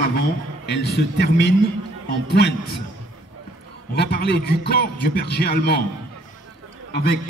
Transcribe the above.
Avant, elle se termine en pointe. On va parler du corps du berger allemand avec